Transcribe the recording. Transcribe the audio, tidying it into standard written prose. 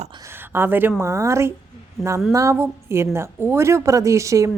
അവർ മാറി നന്നാവും എന്ന് ഒരു പ്രതീക്ഷയും.